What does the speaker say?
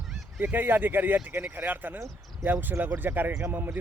एकही अधिकारी या ठिकाणी खऱ्या अर्थानं या वृक्ष लागवडीच्या कार्यक्रमामध्ये.